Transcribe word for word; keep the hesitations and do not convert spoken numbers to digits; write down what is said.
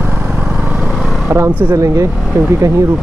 आराम से चलेंगे क्योंकि कहीं रुक।